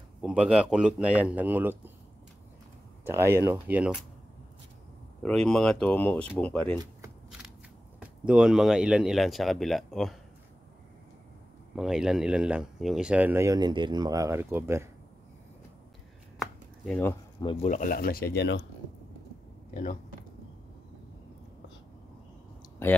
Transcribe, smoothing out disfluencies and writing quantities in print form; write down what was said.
Kumbaga kulot na yan, nangulot. Tsaka yan oh, yan oh. Pero yung mga to, umuusbong pa rin. Doon mga ilan-ilan sa kabila. Oh. Mga ilan-ilan lang. Yung isa na yon hindi rin makaka-recover. Yan oh, may bulaklak na siya dyan oh. Yan oh.